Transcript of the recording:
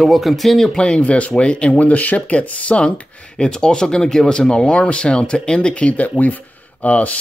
So we'll continue playing this way, and when the ship gets sunk, it's also going to give us an alarm sound to indicate that we've